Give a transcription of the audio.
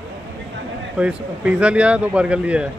तो इस पिज़्ज़ा लिया है, 2 बर्गर लिया है।